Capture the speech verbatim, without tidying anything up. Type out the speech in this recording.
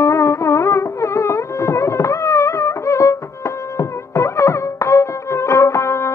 (no speech)